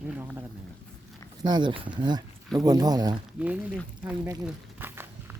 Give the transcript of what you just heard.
นี่น้องเขามาจากไหนอะ น่าจะนะรบกวนพ่อเหรอ ยิงนี่ดิให้ยิงแม็กนี่ดิ